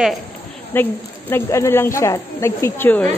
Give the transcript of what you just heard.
Nag ano lang siya, nag-picture.